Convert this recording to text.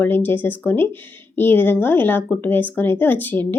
Folding చేసేసుకొని ఈ విధంగా ఇలా కుట్టు వేసుకొని అయితే వచ్చేయండి.